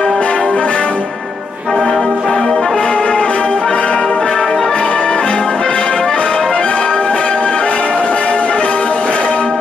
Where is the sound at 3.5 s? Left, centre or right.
Left.